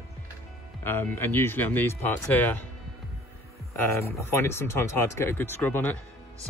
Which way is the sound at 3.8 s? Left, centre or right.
Centre.